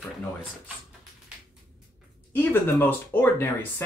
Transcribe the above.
Noises. Even the most ordinary